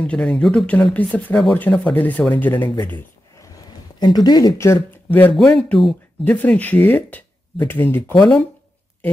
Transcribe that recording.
Engineering YouTube channel. Please subscribe our channel for daily civil engineering videos. In today's lecture, we are going to differentiate between the column.